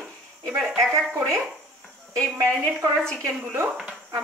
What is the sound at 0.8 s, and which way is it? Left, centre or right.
Speech, right.